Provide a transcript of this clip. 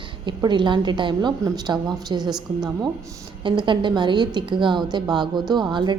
ఇప్పుడు ఇలాంటి టైంలో మనం స్టవ్ ఆఫ్ చేసేసుకుందాము. ఎందుకంటే మరీ థిక్గా అవుతే బాగోదు. ఆల్రెడీ.